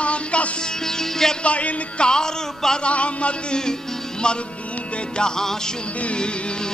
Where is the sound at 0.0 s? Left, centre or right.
Left.